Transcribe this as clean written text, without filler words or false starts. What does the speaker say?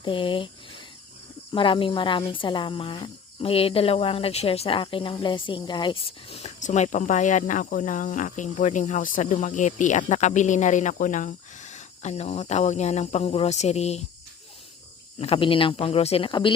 Te, maraming maraming salamat. May dalawang nag-share sa akin ng blessing, guys. So may pambayad na ako ng aking boarding house sa Dumaguete at nakabili na rin ako ng ano, tawag niya, ng pang-grocery. Nakabili ng pang-grocery. Nakabili.